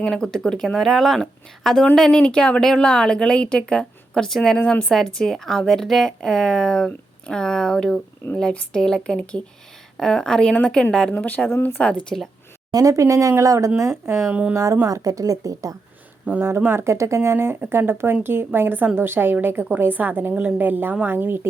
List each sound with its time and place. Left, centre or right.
0.0 s speech: centre
4.5 s speech: centre
11.1 s speech: left
11.4 s speech: left
11.8 s speech: centre
12.7 s speech: right
13.7 s speech: right
14.3 s speech: right
14.5 s speech: right
14.8 s a woman's voice: right
16.3 s speech: right
16.6 s a woman's voice: right